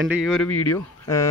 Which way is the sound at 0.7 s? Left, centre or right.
Centre.